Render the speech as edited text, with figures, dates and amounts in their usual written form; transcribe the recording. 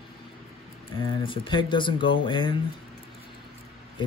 And if the peg doesn't go in, it